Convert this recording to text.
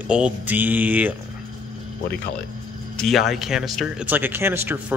Old what do you call it? DI canister. It's like a canister for